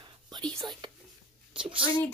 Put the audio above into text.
But he's like super.